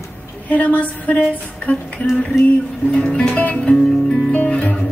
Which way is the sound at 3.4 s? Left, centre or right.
Left.